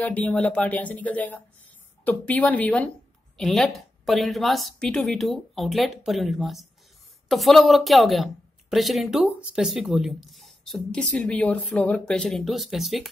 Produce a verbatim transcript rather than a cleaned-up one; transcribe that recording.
D M वाला part यहाँ से निकल जाएगा। तो P one V one inlet per unit mass, P two V two outlet per unit mass. तो flow work क्या हो गया, pressure into specific volume. So this will be your flow work, pressure into specific.